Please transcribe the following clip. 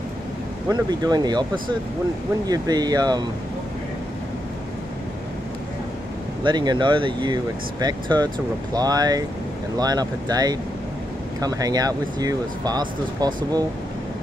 Wouldn't it be doing the opposite? Wouldn't you be letting her know that you expect her to reply and line up a date, come hang out with you as fast as possible?